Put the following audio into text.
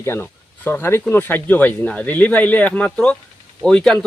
কেন সরকারি কোনো সাহায্য পাইছি না। রিলিফ আইলে একমাত্র ওইখান।